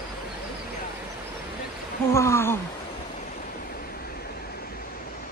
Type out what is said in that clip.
Wow.